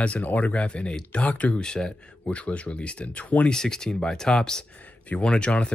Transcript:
Has an autograph in a Doctor Who set, which was released in 2016 by Topps. If you want a Jonathan